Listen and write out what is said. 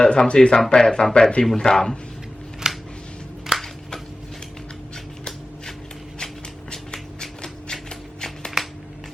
34 38 38 43,000